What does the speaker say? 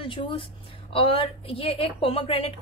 Juice और ये एक पोमोग्रेनेट।